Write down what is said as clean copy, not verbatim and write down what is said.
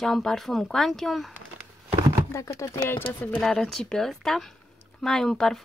Un parfum Quantium. Dacă tot e aici, o să vi-l arăt și pe ăsta. Mai un parfum.